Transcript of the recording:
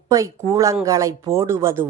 குப்பை கூளங்களை போடுவது.